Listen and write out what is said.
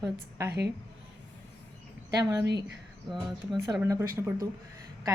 आहे. त्यामुळे मी तुम्हाला सर्वांना प्रश्न पडतो. काय.